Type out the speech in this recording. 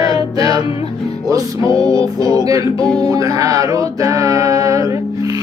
Och små fågelbon här och där.